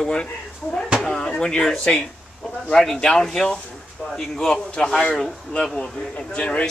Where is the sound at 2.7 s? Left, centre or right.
Centre.